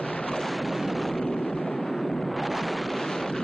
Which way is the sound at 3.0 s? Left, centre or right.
Centre.